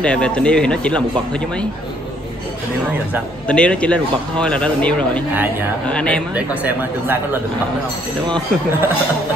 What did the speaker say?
Đề về tình yêu thì nó chỉ là một bậc thôi chứ mấy. Tình yêu nó là sao? Tình yêu nó chỉ lên một bậc thôi là ra tình yêu rồi. À dạ. Anh em á. Để coi xem tương lai có lên được bậc nữa không? Đúng không?